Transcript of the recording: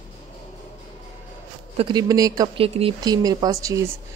तकरीबन 1 कप के करीब थी मेरे पास चीज़।